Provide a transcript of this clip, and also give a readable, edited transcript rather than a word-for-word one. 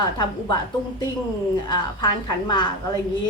ทำอุบะตุ้งติ้ง พานขันหมากอะไรอย่างนี้